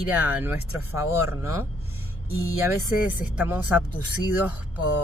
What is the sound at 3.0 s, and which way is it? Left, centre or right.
Speech, centre.